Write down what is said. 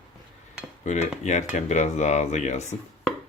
Böyle yerken biraz daha ağza gelsin.